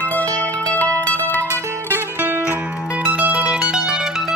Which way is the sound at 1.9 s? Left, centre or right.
Right.